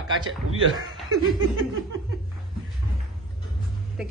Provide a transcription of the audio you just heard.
Cá chết. Úi giời.